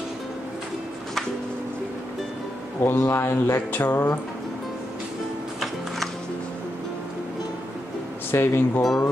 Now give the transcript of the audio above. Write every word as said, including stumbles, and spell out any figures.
Online lecture, saving goal.